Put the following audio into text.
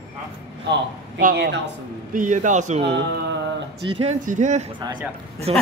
哦，毕业倒数。毕业倒数。几天？几天？我查一下。什么？